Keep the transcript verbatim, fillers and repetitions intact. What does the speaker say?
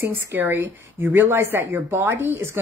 Seems scary. You realize that your body is going